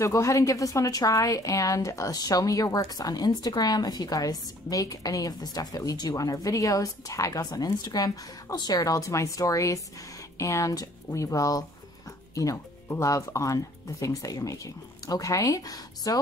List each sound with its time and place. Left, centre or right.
0.0 s a woman's voice: left
13.0 s a woman's voice: left